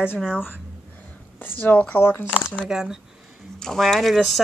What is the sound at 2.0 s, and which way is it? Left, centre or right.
Speech, left.